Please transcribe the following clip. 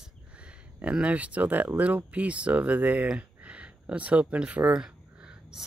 And there's still that little piece over there. I was hoping for